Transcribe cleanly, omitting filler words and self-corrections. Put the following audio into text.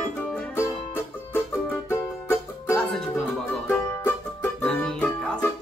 Casa de bambu agora. Na minha casa.